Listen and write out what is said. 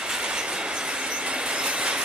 (no speech)